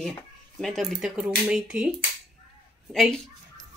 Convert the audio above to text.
मैं तो अभी तक रूम में ही थी। आई।